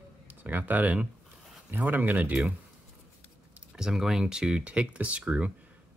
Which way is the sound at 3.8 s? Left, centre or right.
Centre.